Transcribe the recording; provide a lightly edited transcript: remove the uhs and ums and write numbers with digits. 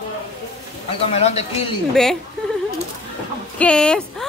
Al comelón de Kili. Ve. ¿Qué es?